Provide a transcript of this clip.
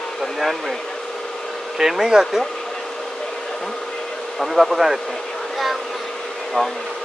कल्याण में। ट्रेन में ही जाते हो? मम्मी पापा कहाँ रहते हैं? गाँव में। गाँव में।